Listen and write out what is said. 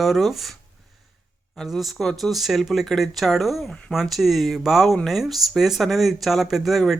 Roof అది చూసుకోవచ్చు. షెల్ఫ్లు ఇక్కడ ఇచ్చాడు. మంచి బాగున్నాయి. స్పేస్ అనేది చాలా పెద్దగా.